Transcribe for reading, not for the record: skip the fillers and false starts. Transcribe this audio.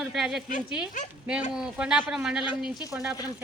Project నుంచి మేము కొండాపురం మండలం నుంచి కొండాపురం.